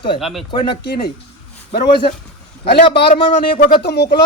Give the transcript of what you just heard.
ગમે તે. કોઈ નક્કી નહીં, બરોબર છે? અલ્યા 12 મહિનામાં એક વખત તો મોકલો.